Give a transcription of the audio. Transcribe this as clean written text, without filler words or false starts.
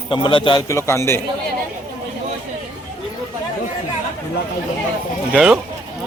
100ला 4 kilo कांदे. घेऊ.